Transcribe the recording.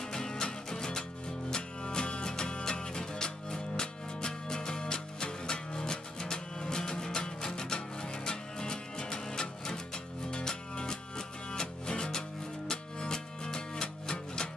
(no speech)